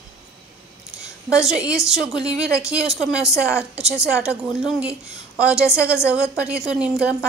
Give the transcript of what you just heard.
बस जो ईस्ट जो घुली हुई रखी है उसको मैं उससे अच्छे से आटा गूंद लूँगी और जैसे अगर ज़रूरत पड़ी तो नीम गर्म।